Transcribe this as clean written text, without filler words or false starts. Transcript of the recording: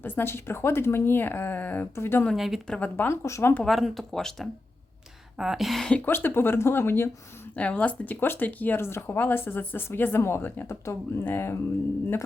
Значить, приходить мені повідомлення від Приватбанку, що вам повернуто кошти. І кошти повернули мені, власне, ті кошти, які я розрахувалася за це своє замовлення. Тобто не